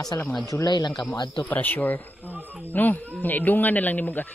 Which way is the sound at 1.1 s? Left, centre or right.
Left.